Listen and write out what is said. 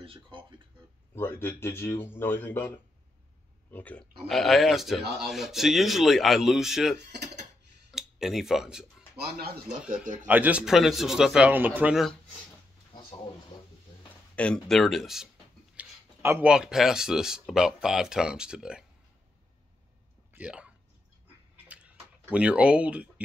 Here's your coffee cup. Right. Did you know anything about it? Okay. I asked him. I left See, usually I lose shit, and he finds it. Well, no, I just left that there. I just printed some stuff out on the printer. I saw it, just left it there. And there it is. I've walked past this about 5 times today. Yeah. When you're old, you